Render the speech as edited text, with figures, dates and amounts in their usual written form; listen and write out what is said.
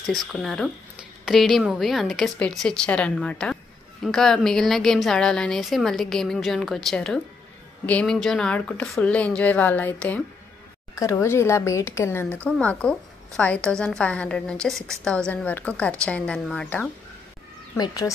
తీసుకున్నారు. 3D movie, అందుకే స్పెట్స్ ఇచ్చారనమాట. ఇంకా మిగిలిన గేమ్స్ ఆడాలనేసి మళ్ళీ గేమింగ్ జోన్కి వచ్చారు. గేమింగ్ జోన్ ఆడుకుంటూ ఫుల్ ఎంజాయ్ వాళ్ళైతే. ఒకరోజు ఇలా బయటికి వెళ్ళినందుకు మాకు 5500 నుంచి 6000 వరకు ఖర్చు అయిందనమాట. మెట్రో.